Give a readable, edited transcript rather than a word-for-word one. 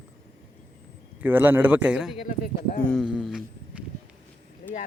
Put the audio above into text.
ಇವೆಲ್ಲ ನಡ್ಬೇಕಾಗಿರ. ಈಗೆಲ್ಲ ಬೇಕಲ್ಲ. ಹ್ಞೂ ಹ್ಞೂ.